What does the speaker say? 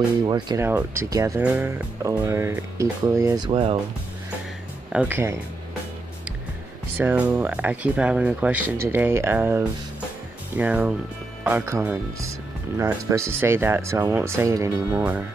We work it out together or equally as well. Okay. So I keep having a question today of, you know, archons. I'm not supposed to say that, so I won't say it anymore.